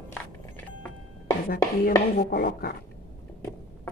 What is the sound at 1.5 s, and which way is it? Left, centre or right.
Chopping, left.